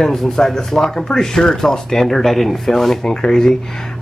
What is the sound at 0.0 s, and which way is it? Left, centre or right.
Speech, centre.